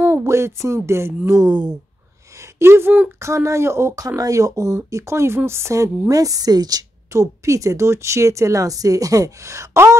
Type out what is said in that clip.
Wetin dem know. Even Kanayo O Kanayo own, e come even send message to Pete Edochie, tell am say all.